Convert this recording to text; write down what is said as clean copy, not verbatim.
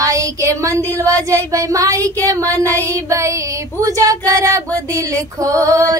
माई के मंदिरवा जइबै, माई के मनैबै, पूजा करब दिल खोल।